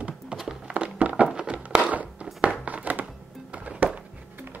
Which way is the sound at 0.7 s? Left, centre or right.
Right.